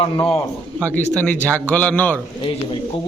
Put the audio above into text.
নর। পাকিস্তানি ঝাঁক গলা নর। এই যে ভাই।